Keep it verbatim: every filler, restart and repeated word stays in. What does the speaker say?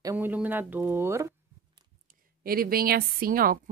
É um iluminador. Ele vem assim, ó, com